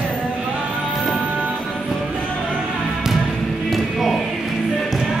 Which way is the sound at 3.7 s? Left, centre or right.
Centre.